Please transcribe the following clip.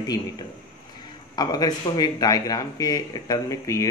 Centimetre. अब अगर इसको हम एक डायग्राम के टर्म में क्रिएट।